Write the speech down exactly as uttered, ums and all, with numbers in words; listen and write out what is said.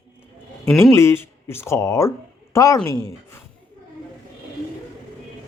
In English, it's called turnip.